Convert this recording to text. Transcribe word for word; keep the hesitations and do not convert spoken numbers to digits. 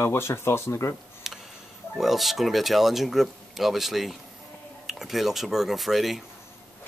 Uh, what's your thoughts on the group? Well, it's going to be a challenging group. Obviously, I play Luxembourg on Friday.